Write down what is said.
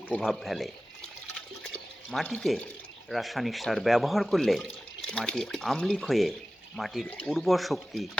প্রভাব ফেলে। মাটিতে রাসায়নিক সার ব্যবহার করলে মাটি আম্লিক হয়ে মাটির উর্বর শক্তি।